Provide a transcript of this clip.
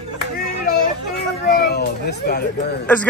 Oh, this gotta hurt. It's